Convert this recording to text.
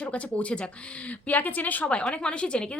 কাছে পৌঁছে যাক। পিয়াকে চেনে সবাই, অনেক মানুষই চেনে, কিন্তু।